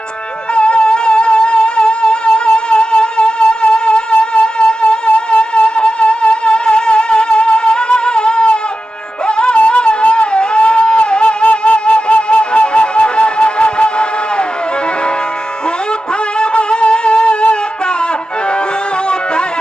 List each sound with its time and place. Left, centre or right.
0.5 s music: left
16.4 s wind instrument: left
19.0 s music: left